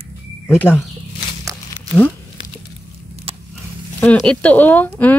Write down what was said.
Wait lang. Ito oh.